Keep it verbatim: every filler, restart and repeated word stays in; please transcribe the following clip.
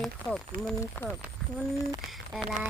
ขอบคุณขอบคุณหลาย.